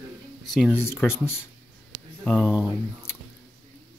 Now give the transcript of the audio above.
Seeing as it's Christmas.